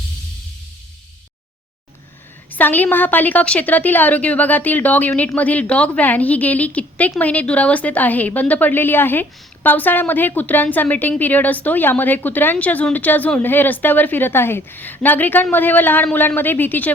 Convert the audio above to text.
सांगली महापालिका क्षेत्रातील आरोग्य विभागातील डॉग युनिटमधील डॉग व्हॅन ही गेली कित्येक महिने दुरावस्थेत आहे, बंद पडलेली आहे. पावसाळ्यामध्ये कुत्र्यांचा मीटिंग पिरियड असतो. यामध्ये कुत्र्यांच्या झुंडच्या झुंड हे रस्त्यावर फिरत आहेत. नागरिकांमध्ये व लहान मुलांमध्ये भीतीचे.